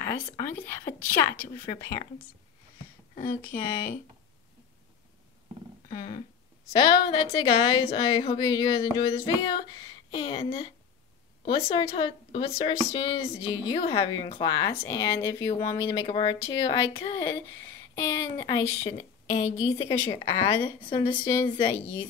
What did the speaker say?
I'm gonna have a chat with your parents. Okay. So that's it, guys. I hope you guys enjoyed this video. And what sort of students do you have in your class? And if you want me to make a part two, I could. And I should. And you think I should add some of the students that you